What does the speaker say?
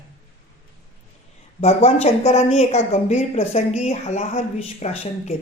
भगवान शंकरांनी एका गंभीर प्रसंगी हलाहल विष प्राशन केले.